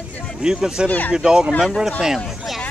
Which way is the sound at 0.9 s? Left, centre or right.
Left.